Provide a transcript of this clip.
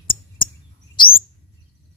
(no speech)